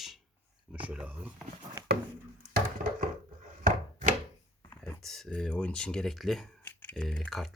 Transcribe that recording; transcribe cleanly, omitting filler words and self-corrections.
Bunu şöyle alalım. Evet, oyun için gerekli kart.